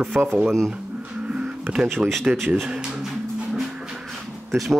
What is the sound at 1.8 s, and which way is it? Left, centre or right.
Speech, centre.